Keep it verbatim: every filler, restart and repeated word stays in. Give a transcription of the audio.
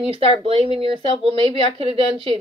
You start blaming yourself. Well, maybe I could have done shit.